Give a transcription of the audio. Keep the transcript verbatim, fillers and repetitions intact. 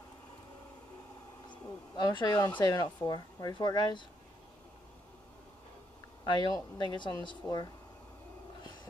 I'm gonna show you what I'm saving up for. Ready for it, guys? I don't think it's on this floor.